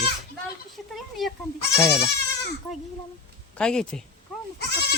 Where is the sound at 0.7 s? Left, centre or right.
Centre.